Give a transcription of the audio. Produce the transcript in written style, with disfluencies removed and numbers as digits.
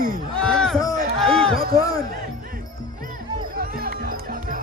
แทงซ้ายตีขวาคืน